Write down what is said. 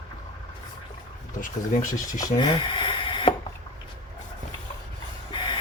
Troszkę zwiększyć ciśnienie.